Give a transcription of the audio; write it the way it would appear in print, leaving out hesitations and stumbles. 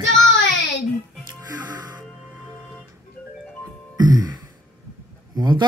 Done! Well done.